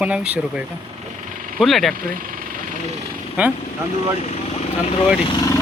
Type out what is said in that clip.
1900 रुपये का? कुठला ट्रॅक्टर आहे? हां? तांदूळवाडी. तांदूळवाडी.